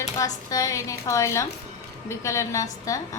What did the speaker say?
Pasta এনে খাওয়াইলাম বিকালের নাস্তা।